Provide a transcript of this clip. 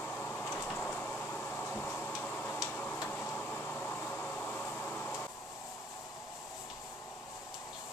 (no speech)